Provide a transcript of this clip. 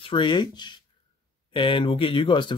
3 each, and we'll get you guys to